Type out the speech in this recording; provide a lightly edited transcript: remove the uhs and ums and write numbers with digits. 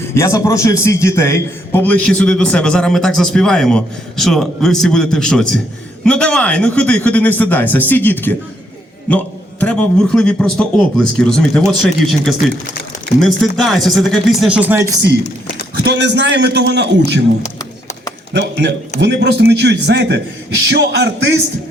Я запрошую всіх дітей поближче сюди до себе. Зараз ми так заспіваємо, що ви всі будете в шоці. Ну давай, ну ходи, ходи, не встидайся. Всі дітки. Ну, треба бурхливі просто оплески, розумієте? От ще дівчинка стоїть. Не встидайся, це така пісня, що знають всі. Хто не знає, ми того научимо. Да, не, вони просто не чують, знаєте, що артист.